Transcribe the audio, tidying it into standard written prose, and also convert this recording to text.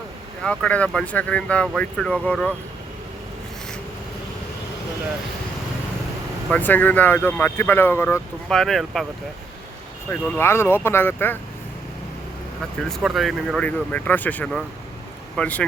ಯಾವ ಕಡೆ ಬನಶಂಕರಿಯಿಂದ white field ಹೋಗೋರು, ಆಮೇಲೆ ಬನಶಂಕರಿಂದ ಇದು ಅತ್ತಿಬೆಲೆ ಹೋಗೋರು ತುಂಬಾ ಹೆಲ್ಪ್ ಆಗುತ್ತೆ. ಸೊ ಇದೊಂದು ವಾರದಲ್ಲಿ ಓಪನ್ ಆಗುತ್ತೆ. ಎಲ್ಲ ತಿಳಿಸ್ಕೊಡ್ತಾ ಇದೀನಿ ನಿಮಗೆ. ನೋಡಿ, ಇದು ಮೆಟ್ರೋ ಸ್ಟೇಷನು ಬನಶಂಕರಿ.